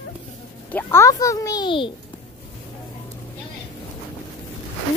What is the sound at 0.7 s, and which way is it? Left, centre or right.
A child's voice, centre.